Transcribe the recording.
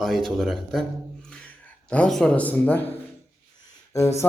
Ait olaraktan. Daha sonrasında